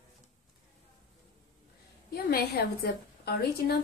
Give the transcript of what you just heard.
You may have the original